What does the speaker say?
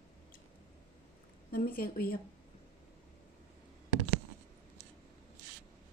Lami kay uyap.